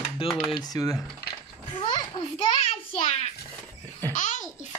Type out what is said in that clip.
Давай отсюда. Здрасте. Эй,